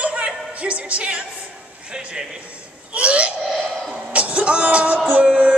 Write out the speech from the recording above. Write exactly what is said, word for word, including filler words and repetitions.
Here's your chance. Hey, Jamie. Awkward.